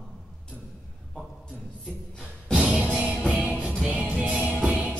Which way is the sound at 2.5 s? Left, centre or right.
Centre.